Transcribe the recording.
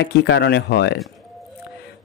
কী কারণে হয়?